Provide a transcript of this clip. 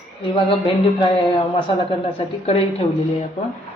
हे बघा, भेंडी फ्राय मसाला करण्यासाठी कढई ठेवलेली आहे आपण.